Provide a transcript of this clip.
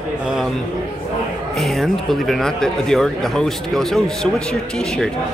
And believe it or not, the host goes, "Oh, so what's your T-shirt?"